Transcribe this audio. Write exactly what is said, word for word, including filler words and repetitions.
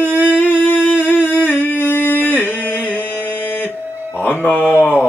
あな。